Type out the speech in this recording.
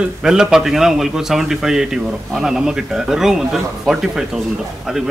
வெளில பார்த்தீங்கன்னா உங்களுக்கு ஒரு 75-80 வரும். ஆனால் நம்மக்கிட்ட வெறும் வந்து 45,000 தான். அதுக்கு.